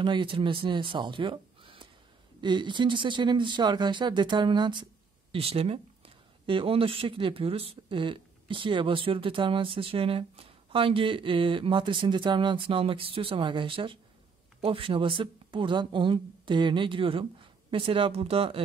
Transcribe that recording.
Getirmesini sağlıyor. İkinci seçeneğimiz ise arkadaşlar determinant işlemi. Onu da şu şekilde yapıyoruz. 2'ye basıyorum determinant seçeneğine. Hangi matrisin determinantını almak istiyorsam arkadaşlar, option'a basıp buradan onun değerine giriyorum. Mesela burada